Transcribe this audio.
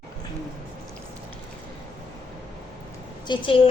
চিচিঙ্গা।